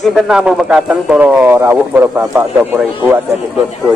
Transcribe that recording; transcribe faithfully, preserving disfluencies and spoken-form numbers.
Kinten namung mekaten para rawuh, para bapak, para ibu, adik-adik kula.